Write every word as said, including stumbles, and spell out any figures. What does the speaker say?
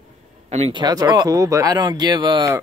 I mean, cats are cool, but... I don't give a.